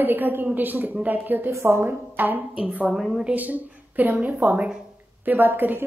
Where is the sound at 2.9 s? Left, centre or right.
Centre.